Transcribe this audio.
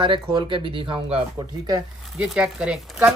सारे खोल के भी दिखाऊंगा आपको, ठीक है। ये चेक करें, कलर।